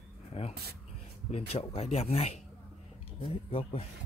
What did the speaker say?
Thấy không? Lên chậu cái đẹp ngay. Đấy, gốc này.